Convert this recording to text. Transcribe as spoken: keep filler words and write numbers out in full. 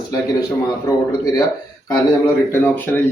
മനസ്സിലാക്കിയതിനു ശേഷം മാത്രം ഓർഡർ തരിക. കാരണം നമ്മൾ റിട്ടേൺ ഓപ്ഷൻ.